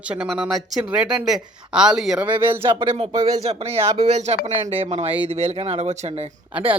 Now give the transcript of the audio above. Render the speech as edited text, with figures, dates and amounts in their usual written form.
మనం నచ్చిన రేట్ అండి. వాళ్ళు 20,000 చెప్పని, 30,000 చెప్పని, 50,000 చెప్పని అండి, మనం 5,000 కన్నా అడగొచ్చండి. అంటే.